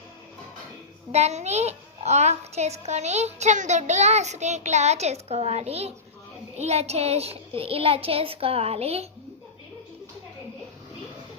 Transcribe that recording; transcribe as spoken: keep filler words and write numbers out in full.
దాన్ని ఆఫ్ చేసుకొని కొంచెం దొడ్డుగా స్నేక్ లాగా చేసుకోవాలి. ఇలా చే ఇలా చేసుకోవాలి.